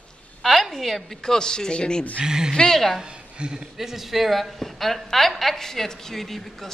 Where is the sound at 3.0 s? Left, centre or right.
Right.